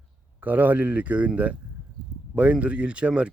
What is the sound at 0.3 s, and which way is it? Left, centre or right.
Speech, right.